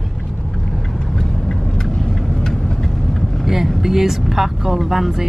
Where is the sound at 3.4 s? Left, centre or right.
Centre.